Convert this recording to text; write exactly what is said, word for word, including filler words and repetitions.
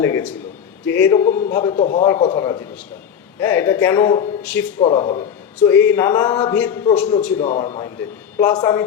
লেগেছিল যে এরকমভাবে তো হওয়ার কথা না জিনিসটা, হ্যাঁ, এটা কেন শিফট করা হবে? সো এই নানাবিধ প্রশ্ন ছিল আমার মাইন্ডে। প্লাস আমি।